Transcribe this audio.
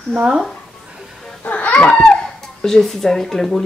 Non? Ouais. Je suis avec le beau.